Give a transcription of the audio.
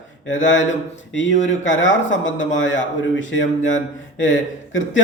ഏതായാലും ഈ ഒരു കരാർ സംബന്ധമായ ഒരു വിഷയം ഞാൻ കൃത്യ.